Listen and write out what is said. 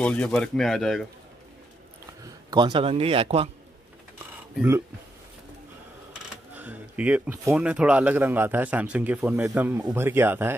ये वर्क में आ जाएगा। कौन सा रंग है? Aqua blue. ये फ़ोन में थोड़ा अलग रंग आता है, सैमसंग के फ़ोन में एकदम उभर के आता है।